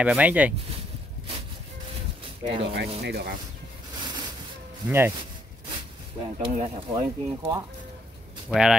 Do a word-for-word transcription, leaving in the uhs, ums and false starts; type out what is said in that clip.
Bài mấy chị? Này được không? Này được không? Gì? Quèn trong ra học hỏi khó. Què đây.